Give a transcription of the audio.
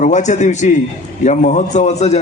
परवाच्या दिवशी या महोत्सवाचं.